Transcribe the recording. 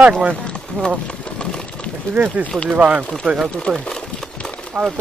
Fragment, no. Ja się więcej spodziewałem tutaj, a tutaj. Ale to